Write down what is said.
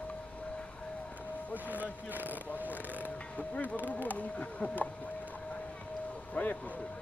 Очень на хитрого похож. Да блин, по-другому никак. Поехали.